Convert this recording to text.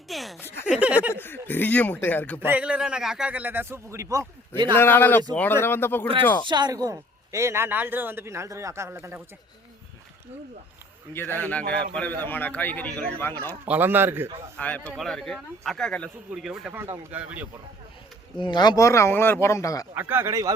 பெரிய முட்டையா இருக்குப்பா. ரெகுலரா நாங்க அக்கா கடையில தான் சூப்பு குடிப்போம். ரெகுலரால இல்ல, போன தடவை வந்தப்ப குடிச்சோம். ஃப்ரெஷ்ஷா இருக்கும். ஏய், நான் 4 தடவை வந்து போய் 4 தடவை அக்கா கடையில தான்டா குடிச்சேன். இங்கே தான் நாங்கள் பல விதமான காய்கறிகள் வாங்கினோம். பழம் தான் இருக்கு. இப்போ பழம் இருக்கு. அக்கா கடையில் சூப் குடிக்கிறப்ப டெஃபினட்டாக உங்களுக்காக வீடியோ போடுறோம். நான் போடுறேன், அவங்களாம் போட மாட்டாங்க. அக்கா கடை.